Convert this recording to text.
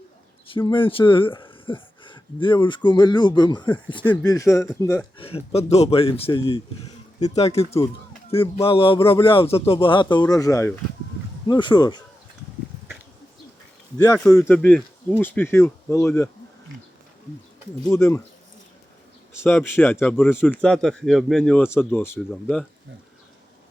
Чим менше девушку ми любимо, тим більше подобаємося їй. І так і тут. Ти мало обробляв, зато багато урожаю. Ну що ж, дякую тобі, успіхів, Володя. Будемо сообщать об результатах і обмінюватися досвідом. Да?